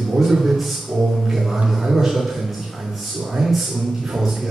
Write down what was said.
Meuselwitz und Germania Halberstadt trennen sich 1:1 und die VSG